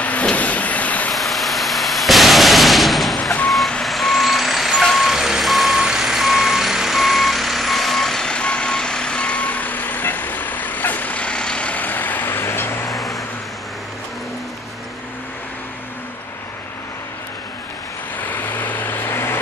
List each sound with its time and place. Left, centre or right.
0.0 s vehicle: left
1.1 s a sound: centre
3.8 s vehicle: centre
4.8 s reversing beeps: centre; by 12.8 s left
12.9 s vehicle: centre
18.3 s vehicle: left